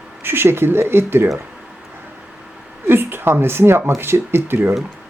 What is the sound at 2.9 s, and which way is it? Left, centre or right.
Speech, right.